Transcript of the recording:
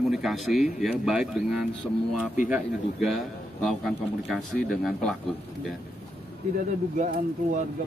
Komunikasi ya baik dengan semua pihak yang diduga melakukan komunikasi dengan pelaku ya. Tidak ada dugaan keluarga.